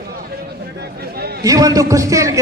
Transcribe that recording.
ಈ ಒಂದು ಕುಸ್ತಿಯಲ್ಲಿ.